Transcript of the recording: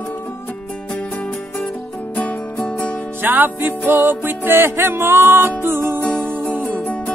Já vi fogo e terremoto.